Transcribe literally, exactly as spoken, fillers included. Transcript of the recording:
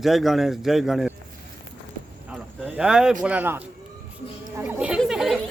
Jay Ganesh, Jay Ganesh. Jay Bholanath.